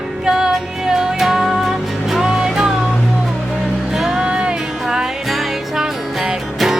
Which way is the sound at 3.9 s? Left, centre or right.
Centre.